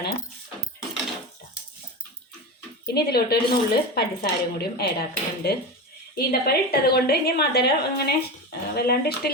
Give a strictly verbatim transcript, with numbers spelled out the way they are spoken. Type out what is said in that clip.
ഇനി ഇതിലോട്ട് ഒരു നുള്ള് പഞ്ചസാരയും കൂടിയും ആഡാക്കുന്നുണ്ട്. ഈന്തപ്പഴം ഇട്ടത് കൊണ്ട് ഇനി മധുരം അങ്ങനെ വല്ലാണ്ട് ഇഷ്ടമില്ല.